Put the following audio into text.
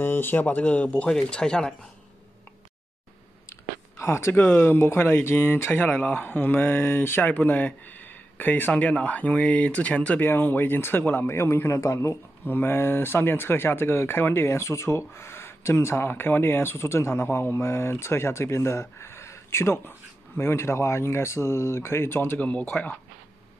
先要把这个模块给拆下来。好，这个模块呢已经拆下来了啊，我们下一步呢可以上电了啊，因为之前这边我已经测过了，没有明显的短路。我们上电测一下这个开关电源输出正常啊，开关电源输出正常的话，我们测一下这边的驱动，没问题的话，应该是可以装这个模块啊。